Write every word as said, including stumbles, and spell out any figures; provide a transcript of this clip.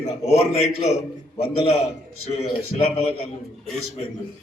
Over night లో వందల శి- శిలాఫలకాలు వేసిపోయింది.